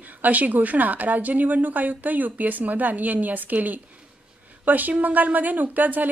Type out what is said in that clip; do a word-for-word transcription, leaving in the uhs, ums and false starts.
अशी घोषणा राज्य निवडणूक आयुक्त U P S Madan यांनी आज केली. पश्चिम बंगालमध्ये नुकत्याच झालेल्या.